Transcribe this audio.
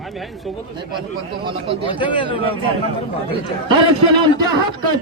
आरक्षण आमच्या हक्काचं.